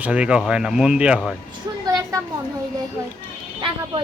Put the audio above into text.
পয়সা হয় না, মন দেওয়া হয়। সুন্দর একটা মন হইলে হয়, টাকা।